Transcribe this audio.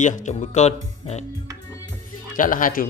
Cho mũi cơn. Đấy. Chắc là 2,5 triệu.